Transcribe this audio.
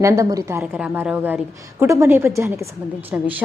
నందమూరి తారక రామారావు గారి కుటుంబ నేపథ్యానికి సంబంధించిన విషయాలు.